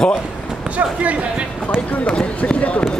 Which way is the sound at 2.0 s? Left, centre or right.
Centre.